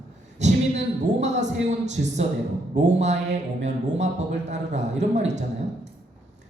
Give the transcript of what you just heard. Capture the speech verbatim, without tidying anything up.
시민은 로마가 세운 질서대로 로마에 오면 로마법을 따르라 이런 말이 있잖아요.